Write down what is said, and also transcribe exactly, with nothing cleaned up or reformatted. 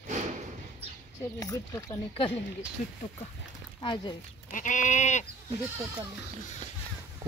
चलिए बिट्टू का निकालेंगे, बिट्टू का आ जाए, बिट्टू का।